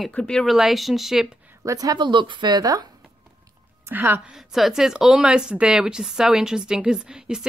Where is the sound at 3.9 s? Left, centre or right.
Right.